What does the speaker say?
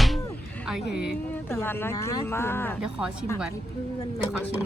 โอเค แต่ร้านน่ากินมาก เดี๋ยวขอชิมก่อน เดี๋ยวขอชิม